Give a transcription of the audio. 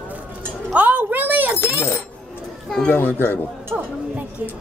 Oh, really? Again? No. Who got one cable? Oh, thank you.